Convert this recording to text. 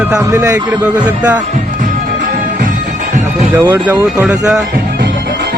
थांबलेलं आहे इकडे, बघू शकता. आपण जवळ जाऊ थोडस.